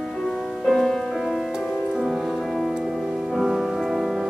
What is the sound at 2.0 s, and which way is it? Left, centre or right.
Music, centre.